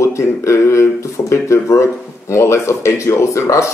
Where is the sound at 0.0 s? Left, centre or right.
Left.